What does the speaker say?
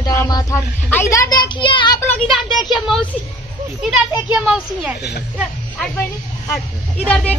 माथा। इधर देखिए आप लोग, इधर देखिए मौसी, इधर देखिए मौसी है। हट बहनी हट, इधर देख।